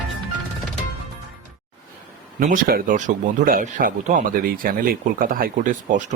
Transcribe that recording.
নমস্কার দর্শক বন্ধুরা, স্বাগত আমাদের এই চ্যানেলে। কলকাতা হাইকোর্টের স্পষ্ট